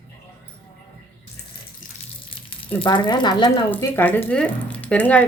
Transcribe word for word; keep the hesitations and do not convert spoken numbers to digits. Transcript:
பாருங்கள், நல்லெண்ணெய் ஊற்றி கடுகு, பெருங்காய.